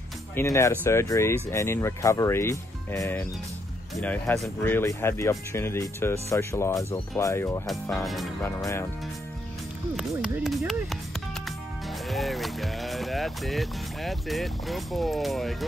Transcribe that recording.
In and out of surgeries and in recovery, and you know, hasn't really had the opportunity to socialize or play or have fun and run around. Good boy, ready to go? There we go, that's it, that's it. Good boy. Good.